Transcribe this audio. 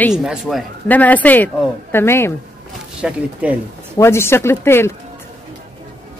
مش مقاس واحد، ده مقاسات. آه. تمام. الشكل الثالث. وادي الشكل الثالث.